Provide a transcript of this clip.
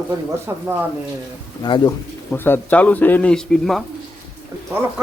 કરી વરસાદમાં અને આ જો વરસાદ ચાલુ છે એની સ્પીડમાં. ચાલો.